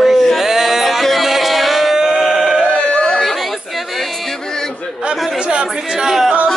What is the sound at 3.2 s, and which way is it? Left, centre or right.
Chatter, centre.